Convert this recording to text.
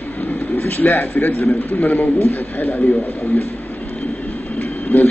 ومفيش لاعب في نادي الزمالك طول ما أنا موجود هيتحايل عليه يقعد أو يطلع. ده.